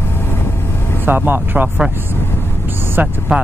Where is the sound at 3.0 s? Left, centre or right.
Right.